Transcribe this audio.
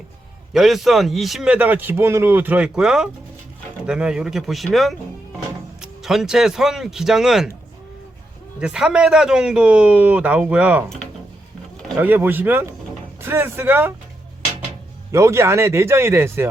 열선 20m가 기본으로 들어있고요. 그 다음에 이렇게 보시면 전체 선 기장은 이제 4m 정도 나오고요. 여기에 보시면 트랜스가 여기 안에 내장이 되어 있어요.